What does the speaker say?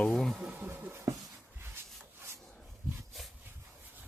Кавун.